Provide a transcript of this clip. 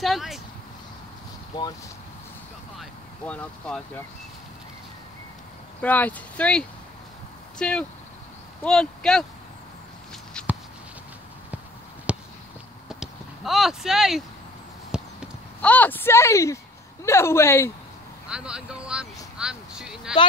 Attempt. One. Got five. 1 out of 5, yeah. Right, 3, 2, 1, go. Oh, save! Oh, save! No way! I'm not in goal, I'm shooting that.